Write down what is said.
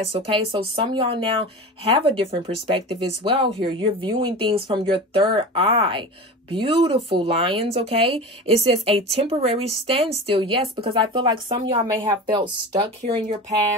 Okay, so some y'all now have a different perspective as well here. You're viewing things from your third eye. Beautiful, lions, okay? It says a temporary standstill. Yes, because I feel like some y'all may have felt stuck here in your past.